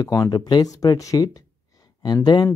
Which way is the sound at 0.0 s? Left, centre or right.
Left.